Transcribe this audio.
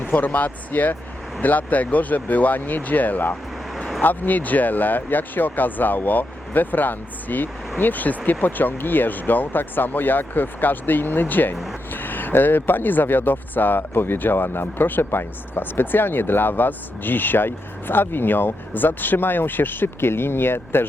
Informacje, dlatego że była niedziela. A w niedzielę, jak się okazało, we Francji nie wszystkie pociągi jeżdżą tak samo jak w każdy inny dzień. Pani zawiadowca powiedziała nam: proszę Państwa, specjalnie dla Was dzisiaj w Avignon zatrzymają się szybkie linie.